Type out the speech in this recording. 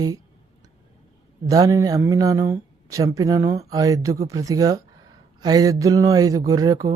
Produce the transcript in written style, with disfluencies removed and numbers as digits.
దానిని అమ్మినను చంపినను ఆ ఎద్దుకు ప్రతిగా 5 ఎద్దులను 5 గొర్రెకు.